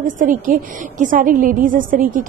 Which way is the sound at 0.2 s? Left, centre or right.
Right.